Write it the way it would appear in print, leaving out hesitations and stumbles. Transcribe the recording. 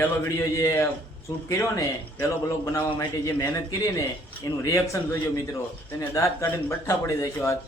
પહેલો વિડીયો જે શૂટ કર્યો ને, પહેલો બ્લોગ બનાવવા માટે જે મહેનત કરી ને, એનું રિએક્શન જોજો મિત્રો. તમે દાંત કાઢીને બઠ્ઠા પડી જશો. આ.